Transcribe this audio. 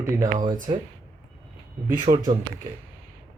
নেওয়া হয়েছে বিসর্জন থেকে।